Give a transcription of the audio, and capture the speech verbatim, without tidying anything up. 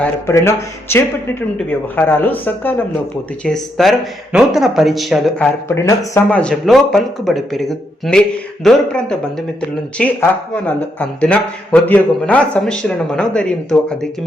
ఏర్పడిన చేపట్టినటువంటి వ్యవహారాలు సకాలంలో పూర్తి చేస్తారు. నూతన పరిచయాలు ఏర్పడిన సమాజంలో పలుకుబడి పెరుగుతుంది. దూర ప్రాంత బంధుమిత్రుల నుంచి ఆహ్వానాలు అందున ఉద్యోగమున సమస్యలను మనోధైర్యంతో అధిగమి.